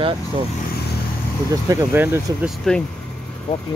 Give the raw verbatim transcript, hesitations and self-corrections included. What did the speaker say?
That. So we just take advantage of this thing. Walking.